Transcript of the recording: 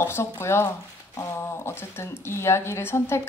없었고요. 어쨌든 이 이야기를 선택.